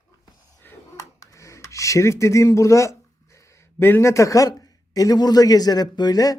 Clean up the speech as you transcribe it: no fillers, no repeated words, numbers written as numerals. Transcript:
Şerif dediğim burada beline takar. Eli burada gezer hep böyle.